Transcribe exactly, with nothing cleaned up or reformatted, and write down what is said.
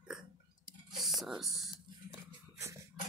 Sus.